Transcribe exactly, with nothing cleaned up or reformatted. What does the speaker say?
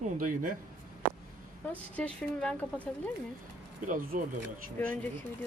Bunu da yine Ama streç filmi ben kapatabilir miyim? Biraz zor Levent'ciğim. Bir önceki video.